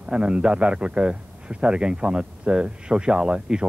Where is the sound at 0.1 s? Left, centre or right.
Right.